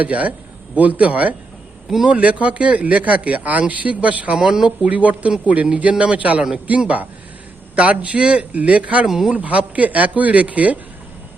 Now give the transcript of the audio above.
যায়, বলতে হয় কোনো লেখকের লেখাকে আংশিক বা সামান্য পরিবর্তন করে নিজের নামে চালানো, কিংবা তার যে লেখার মূল ভাবকে একই রেখে।